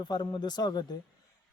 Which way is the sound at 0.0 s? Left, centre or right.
Left.